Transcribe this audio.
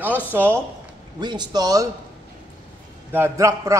Also, we install the drop.